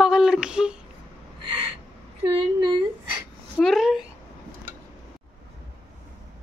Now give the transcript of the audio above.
पागल लड़की।